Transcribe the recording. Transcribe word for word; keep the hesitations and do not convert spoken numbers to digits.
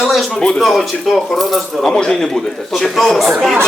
Будете. Незалежно від того, чи то охорона здоров'я, А може і не будете. То чи то освіта.